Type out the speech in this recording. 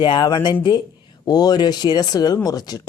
രാവണന്റെ ഓരോ ശിരസുകൾ മുറിച്ചിട്ടു.